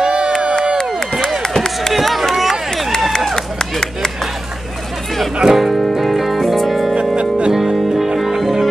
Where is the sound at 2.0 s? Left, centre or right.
Centre.